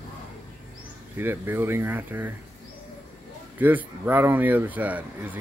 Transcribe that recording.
See that building right there? Just right on the other side is the